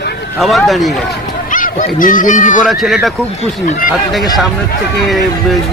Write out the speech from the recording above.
আবার দাঁড়িয়ে গেছে। এই নীল গেঞ্জি পরা ছেলেটা খুব খুশি, হাতিটাকে সামনের থেকে।